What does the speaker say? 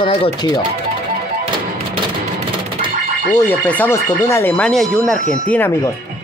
Con algo chido. Uy, empezamos con una Alemania y una Argentina, amigos.